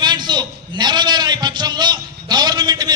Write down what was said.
Demands నెరవేరని పక్షంలో government మీద.